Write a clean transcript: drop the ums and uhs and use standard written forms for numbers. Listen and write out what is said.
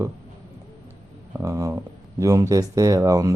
Zoom చేస్తే ఎలా ఉంది.